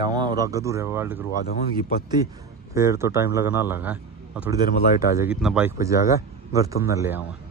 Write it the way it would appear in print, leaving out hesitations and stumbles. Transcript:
आवा और आगे दूर वेल्ड करवा दूंगा उनकी पत्ती, फिर तो टाइम लगना लगा। और थोड़ी देर में लाइट आ जाएगी, इतना बाइक पर जाएगा घर तो न ले आवा।